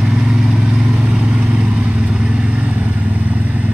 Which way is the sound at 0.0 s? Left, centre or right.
Centre.